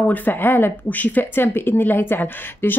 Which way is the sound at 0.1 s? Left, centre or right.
Left.